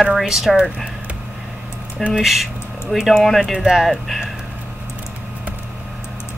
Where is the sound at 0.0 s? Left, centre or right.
Centre.